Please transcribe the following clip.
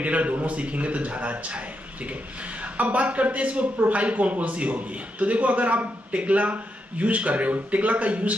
Retailer दोनों सीखेंगे तो ज़्यादा अच्छा है, ठीक है। अब बात करते हैं इसमें प्रोफाइल कौन कौन सी होगी। तो देखो, अगर आप टेकला यूज कर रहे हो, टेकला का यूज